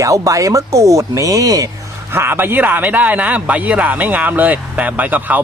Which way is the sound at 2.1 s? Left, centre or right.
Right.